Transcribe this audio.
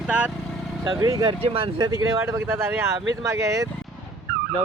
सगळी घरची माणसं तिकडे वाट बघतात आणि आम्हीच मागे आहेत.